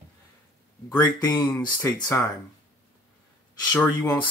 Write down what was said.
Great things take time. Sure, you won't